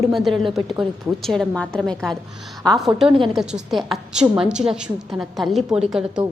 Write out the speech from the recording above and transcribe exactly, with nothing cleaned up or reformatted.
మందిరంలో పెట్టుకొని పూజ చేయడం మాత్రమే కాదు, ఆ ఫోటోని కనుక చూస్తే అచ్చు మంచు లక్ష్మి తన తల్లి పోలికలతో.